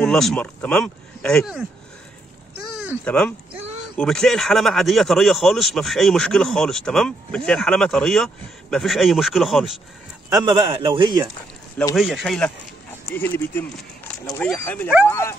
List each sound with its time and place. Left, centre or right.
0.0 s speech: centre
2.7 s a sound: centre
3.1 s speech: centre
10.3 s a man's voice: centre
11.9 s speech: centre